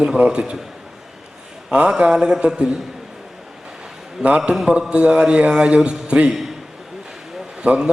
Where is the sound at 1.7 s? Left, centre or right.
Centre.